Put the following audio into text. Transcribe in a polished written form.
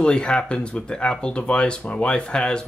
Happens with the Apple device my wife has.